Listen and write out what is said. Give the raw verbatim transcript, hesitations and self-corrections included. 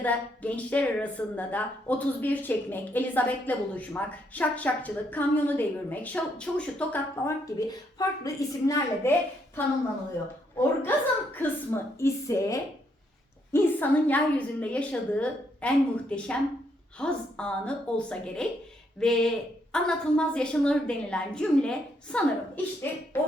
Da gençler arasında da otuz bir çekmek, Elizabeth'le buluşmak, şakşakçılık, kamyonu devirmek, çavuşu tokatlamak gibi farklı isimlerle de tanımlanıyor. Orgazm kısmı ise insanın yeryüzünde yaşadığı en muhteşem haz anı olsa gerek ve anlatılmaz yaşanır denilen cümle sanırım işte.